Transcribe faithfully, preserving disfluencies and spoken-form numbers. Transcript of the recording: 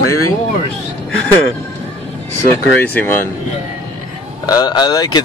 Maybe? Of course. So crazy, man. I, I like it.